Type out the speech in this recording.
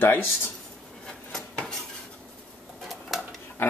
Diced. And